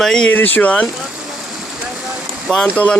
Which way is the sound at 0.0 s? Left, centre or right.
Centre.